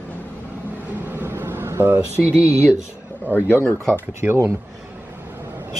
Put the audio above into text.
CD is our younger cockatiel, and